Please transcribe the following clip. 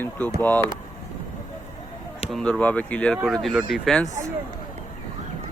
কিন্তু বল সুন্দরভাবে ক্লিয়ার করে দিল ডিফেন্স।